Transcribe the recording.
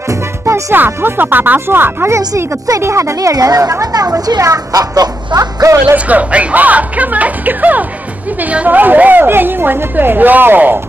但是啊，托索爸爸说啊，他认识一个最厉害的猎人，赶快带我们去啊！好，走，走，Come on, let's go。哎， Come on, let's go。这边有练英文就对了。哟。